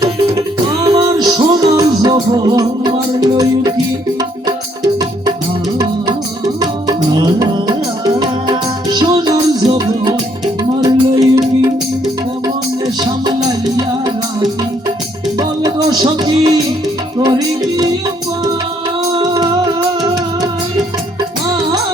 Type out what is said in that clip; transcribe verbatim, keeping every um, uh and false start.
আমার সোনার যৌবন মারল কি, সোনার যৌবন মারল কি, কেমন সামলাইয়া রাখি বল গো সখী করি কি উপায়?